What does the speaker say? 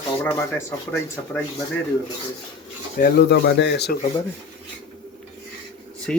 આપણા માટે surprise surprise બને રહ્યું બધું. પહેલું તો બને શું ખબર?